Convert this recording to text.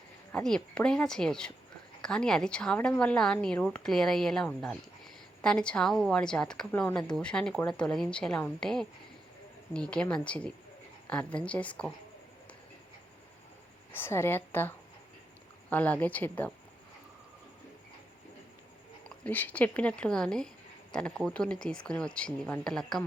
అది ఎప్పుడైనా చేయొచ్చు. కానీ అది చావడం వల్ల నీ రూట్ క్లియర్ అయ్యేలా ఉండాలి. దాని చావు వాడి జాతకంలో ఉన్న దోషాన్ని కూడా తొలగించేలా ఉంటే నీకే మంచిది. అర్థం చేసుకో. సరే అత్త, అలాగే చేద్దాం. రిషి చెప్పినట్లుగానే తన కూతుర్ని తీసుకుని వచ్చింది వంటలక్క.